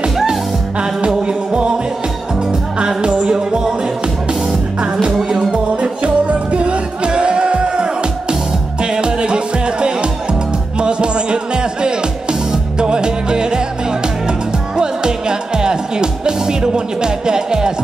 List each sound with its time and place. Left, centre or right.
0.3 s music: right
2.8 s music: right
5.5 s music: right
14.8 s music: centre